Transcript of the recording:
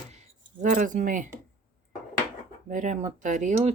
Зараз ми беремо тарілочку.